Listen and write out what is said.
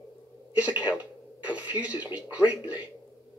His account confuses me greatly.